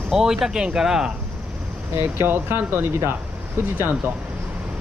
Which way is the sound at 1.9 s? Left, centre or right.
Right.